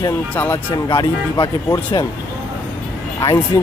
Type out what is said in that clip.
চালাচ্ছেন, গাড়ি বিপাকে পড়ছেন, আইন।